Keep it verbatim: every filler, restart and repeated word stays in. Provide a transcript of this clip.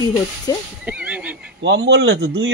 কি হচ্ছে। কম বললে তো দুই।